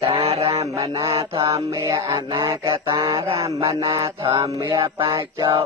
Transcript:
Tārammaṇā dhammā, anāgatārammaṇā dhammā,